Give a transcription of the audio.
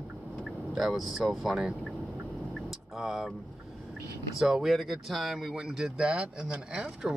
That was so funny. So we had a good time. We went and did that, and then afterwards,